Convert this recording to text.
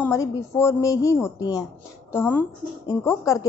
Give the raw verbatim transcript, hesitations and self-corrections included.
हमारी बिफोर में ही होती हैं, तो हम इनको करके।